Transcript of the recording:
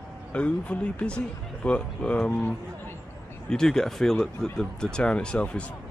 Overly busy, but you do get a feel that the town itself is